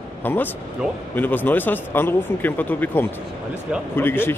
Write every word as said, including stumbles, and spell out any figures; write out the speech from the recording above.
Haben wir's? Ja. Wenn du was Neues hast, anrufen, Camper Tobi kommt. Alles klar. okay. Coole Geschichte.